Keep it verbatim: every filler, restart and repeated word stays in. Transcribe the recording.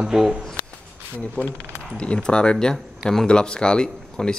Lampu ini pun di infrarednya memang gelap sekali kondisi.